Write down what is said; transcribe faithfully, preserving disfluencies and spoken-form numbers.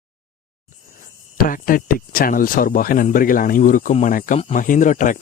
Tractor tech channel சார்பாக நண்பர்கள் அனைவருக்கும் வணக்கம். மகேந்திரா டிராக்டர்.